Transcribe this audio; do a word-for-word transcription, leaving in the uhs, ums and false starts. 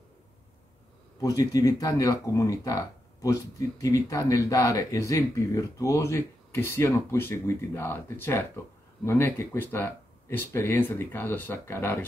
Positività nella comunità, positività nel dare esempi virtuosi che siano poi seguiti da altri. Certo, non è che questa esperienza di Casa Saccharà.